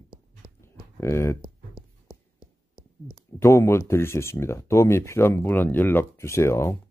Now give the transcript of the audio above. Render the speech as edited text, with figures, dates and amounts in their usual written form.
도움을 드릴 수 있습니다. 도움이 필요한 분은 연락 주세요.